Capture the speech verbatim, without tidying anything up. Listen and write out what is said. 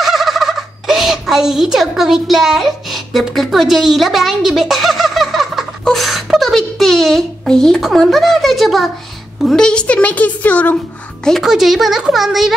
Ay çok komikler. Tıpkı kocayla ben gibi. Of, bu da bitti. Ay kumanda nerede acaba? Bunu değiştirmek istiyorum. Ay kocayı bana kumandayı